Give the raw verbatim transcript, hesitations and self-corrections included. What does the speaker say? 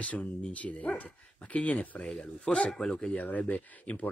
Un incidente, ma che gliene frega lui? Forse è quello che gli avrebbe importato.